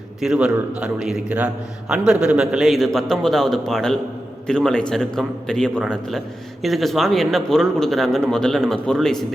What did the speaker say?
திருவருள் அருளி இருக்கிறார். அன்பர் பெருமக்களே, இது 19வது பாடல் திருமலை சருக்கம் பெரிய புராணத்தில். இதுக்கு சுவாமி என்ன பொருள் கொடுக்குறாங்கன்னு முதல்ல நம்ம பொருளை.